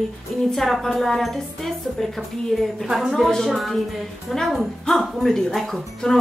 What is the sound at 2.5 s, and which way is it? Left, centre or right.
A woman's voice, centre.